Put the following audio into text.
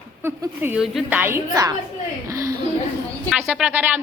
युजू ताईचा. अशा प्रकारे.